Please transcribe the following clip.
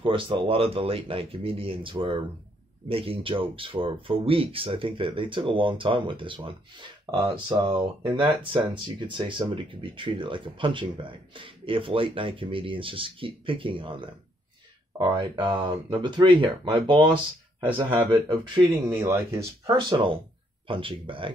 Course, a lot of the late night comedians were making jokes for weeks. I think that they took a long time with this one. So in that sense, you could say somebody could be treated like a punching bag if late night comedians just keep picking on them. All right, number three here. My boss has a habit of treating me like his personal punching bag.